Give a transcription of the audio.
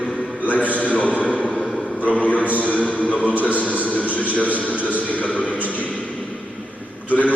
Lifestyle'owy, promujący nowoczesny styl życia współczesnej katoliczki, którego